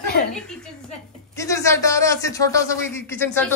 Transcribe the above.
Kitchen set, अरे ऐसे छोटा सा कोई किचन सेट।